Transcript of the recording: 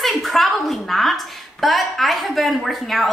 Say probably not, but I have been working out.